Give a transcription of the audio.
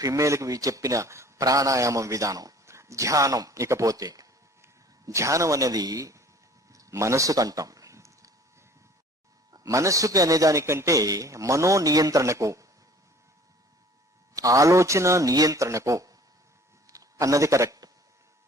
ఫిమేల్కి చెప్పిన ప్రాణాయామం విధానం. ధ్యానం. ఇకపోతే ధ్యానం అనేది మనసుకు అంటాం. మనస్సుకి అనేదానికంటే మనో నియంత్రణకు, ఆలోచన నియంత్రణకు అన్నది కరెక్ట్.